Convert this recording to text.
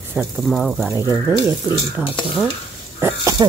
சத்து மாவு கரைக்கிறது எப்படின்னு பார்க்குறோம்.